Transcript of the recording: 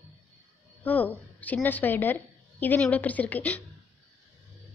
ஓ, சின்ன ஸ்பைடர். இது என்ன இவ்வளோ பெருசு இருக்குது?